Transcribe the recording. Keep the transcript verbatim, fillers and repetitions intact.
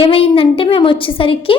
ఏమైందంటే మేము వచ్చేసరికి.